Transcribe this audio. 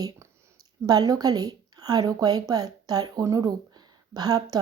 বাল্যকালে আরও কয়েকবার তার অনুরূপ ভাব।